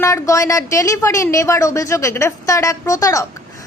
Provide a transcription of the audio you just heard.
সোনার গয়না ডেলিভারি নেওয়ার অভিযোগে গ্রেফতার এক প্রতারক।